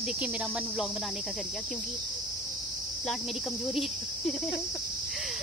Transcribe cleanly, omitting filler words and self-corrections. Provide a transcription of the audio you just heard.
देखिए मेरा मन व्लॉग बनाने का कर गया, क्योंकि प्लांट मेरी कमजोरी है।